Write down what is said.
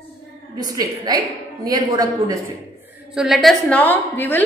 district, right? Near Gorakhpur district. So let us now, we will